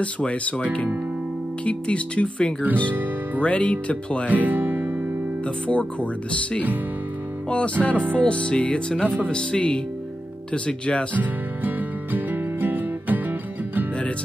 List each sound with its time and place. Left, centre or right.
0.0 s speech: left
4.3 s speech: right
5.7 s speech: left
7.4 s speech: left
11.1 s music: right